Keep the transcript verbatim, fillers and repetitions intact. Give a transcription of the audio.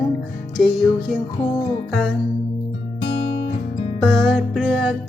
จะอยู่เคียงคู่กัน เปิดเปลือก